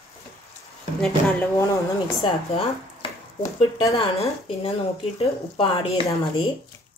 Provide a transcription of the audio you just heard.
എന്നിട്ട് നല്ലവണ്ണം ഒന്ന് മിക്സാക്കുക. ഉപ്പിട്ടതാണ്, പിന്നെ നോക്കിയിട്ട് ഉപ്പ് ആഡ് ചെയ്താൽ മതി.